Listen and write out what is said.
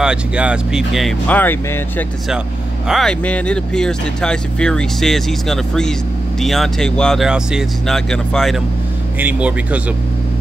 All right, you guys, peep game. All right, man, check this out. All right, man, it appears that Tyson Fury says he's going to freeze Deontay Wilder out, says he's not going to fight him anymore because of